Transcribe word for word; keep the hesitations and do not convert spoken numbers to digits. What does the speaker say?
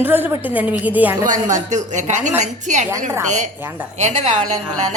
ఎన్ని రోజులు పట్టిందండి మీకు ఇది ఎండ? One month. కానీ మంచి ఎండలు ఉంటే ఎండ రావాలి, ఎండ. ఎండ రావాలని మూలాన.